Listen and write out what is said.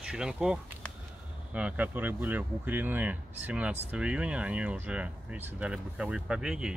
Черенков, которые были укорены 17 июня, они уже, видите, дали боковые побеги.